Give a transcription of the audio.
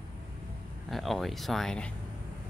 Đấy, ổi, xoài này.